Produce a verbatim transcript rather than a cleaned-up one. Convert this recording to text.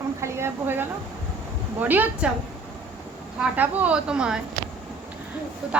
কেমন খালি গায়ে হয়ে গেল, বডি হচ্ছে, ফাটাবো তোমায়। তো।